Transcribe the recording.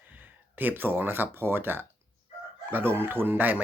เทพ2นะครับ พอจะ ระดมทุนได้ไหม